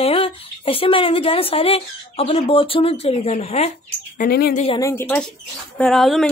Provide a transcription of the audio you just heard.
ऐसे मैंने अंदर जाना, सारे अपने बॉक्सों में चले जाना है, मैंने नहीं अंदर जाना इनके पास, नाराज हूँ मैं।